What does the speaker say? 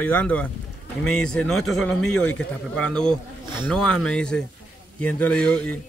Ayudando, ¿va? Y me dice, no, estos son los míos. ¿Y qué estás preparando vos? Canoas, me dice. Y entonces le digo,